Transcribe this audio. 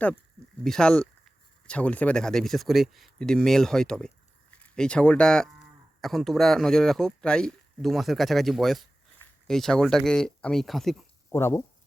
একটা বিশাল ছাগল হিসেবে দেখা দেয়, বিশেষ করে যদি মেল হয় তবে। এই ছাগলটা এখন তোমরা নজরে রাখো, প্রায় 2 মাসের কাছাকাছি বয়স। এই ছাগলটাকে আমি খাসি করাবো।